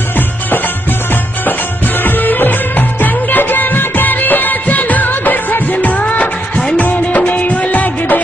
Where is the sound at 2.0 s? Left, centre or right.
Left.